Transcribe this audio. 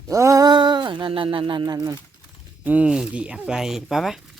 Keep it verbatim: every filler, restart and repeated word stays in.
เออนั่นนั่นนั่นนั่นนั่นนั่น อืมเหยียบไปไปไป.